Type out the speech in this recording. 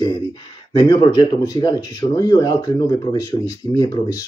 Nel mio progetto musicale ci sono io e altri 9 professionisti, miei professori.